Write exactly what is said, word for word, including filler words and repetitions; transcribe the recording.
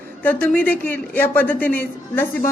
तर तुम्ही देखील या पद्धतीने लस्सी.